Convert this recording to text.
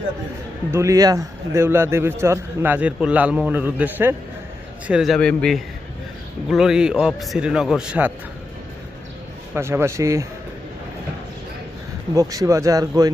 দুলিয়া, দেউলা, দেবীরচর, নাজিরপুর, লালমোহনের উদ্দেশ্যে ছেড়ে যাবে MV glory of Srinagar 7। পাশাপাশি বকশীবাজার,